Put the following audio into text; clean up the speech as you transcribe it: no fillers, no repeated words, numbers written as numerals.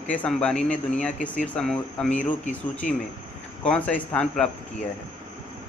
मुकेश अंबानी ने दुनिया के शीर्ष अमीरों की सूची में कौन सा स्थान प्राप्त किया है?